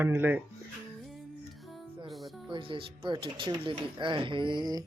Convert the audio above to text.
आणलंय. सर्वात पहिलेच पाठी ठेवलेली आहे.